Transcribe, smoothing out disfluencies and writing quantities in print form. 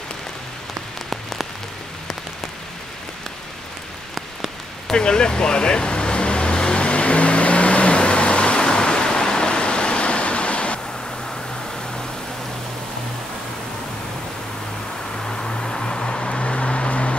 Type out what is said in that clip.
Finger left by then.